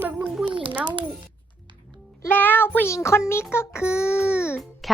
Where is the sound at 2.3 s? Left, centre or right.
Left.